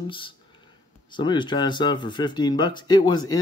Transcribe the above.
Somebody was trying to sell it for 15 bucks. It was in